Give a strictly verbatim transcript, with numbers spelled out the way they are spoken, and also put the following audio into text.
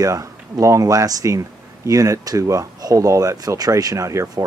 Uh, long-lasting unit to uh, hold all that filtration out here for.